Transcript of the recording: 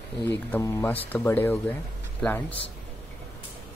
ये एकदम मस्त बड़े हो गए प्लांट्स।